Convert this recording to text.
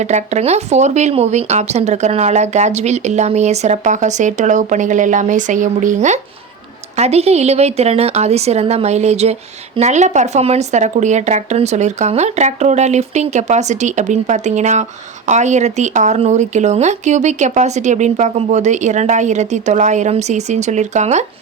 டிராக்டருங்க. 4 wheel moving option இருக்கிறனால gauge wheel இல்லாமையே சிறப்பாக சேற்றளவு பணிகள் எல்லாமே செய்ய முடியுங்க. அதிக இழுவை திறன், அதிசிறந்த மைலேஜ், நல்ல பர்ஃபார்மன்ஸ் தரக்கூடிய டிராக்டர்னு சொல்லியிருக்காங்க. டிராக்டரோட லிஃப்டிங் கெப்பாசிட்டி அப்படின்னு பார்த்தீங்கன்னா 1600 கிலோங்க. கியூபிக் கெப்பாசிட்டி அப்படின்னு பார்க்கும்போது 2900 சிசின்னு சொல்லியிருக்காங்க.